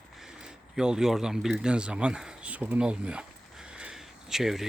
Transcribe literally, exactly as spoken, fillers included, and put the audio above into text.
Yol yordam bildiğin zaman sorun olmuyor. Çevreyi.